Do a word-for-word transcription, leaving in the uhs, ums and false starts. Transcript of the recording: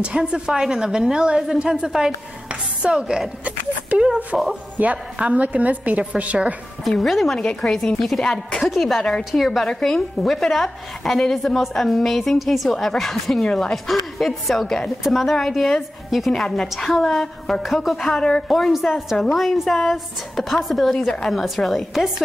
Intensified and the vanilla is intensified. So good. It's beautiful. Yep, I'm licking this beater for sure. If you really want to get crazy, you could add cookie butter to your buttercream, whip it up, and it is the most amazing taste you'll ever have in your life. It's so good. Some other ideas, you can add Nutella or cocoa powder, orange zest or lime zest. The possibilities are endless, really. This